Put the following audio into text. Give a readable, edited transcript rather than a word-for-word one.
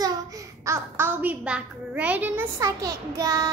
So I'll be back right in a second, guys.